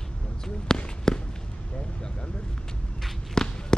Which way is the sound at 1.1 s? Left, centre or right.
Left.